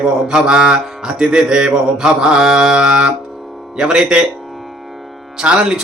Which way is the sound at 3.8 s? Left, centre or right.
Centre.